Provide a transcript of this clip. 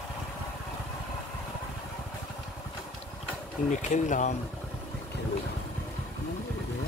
Nikhil Dham.